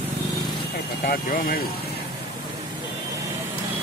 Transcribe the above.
अरे बता दो मैं।